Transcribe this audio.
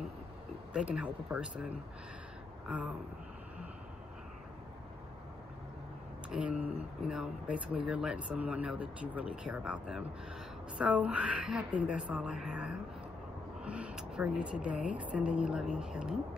They can help a person. And, you know, basically you're letting someone know that you really care about them. So I think that's all I have for you today. Sending you loving healing.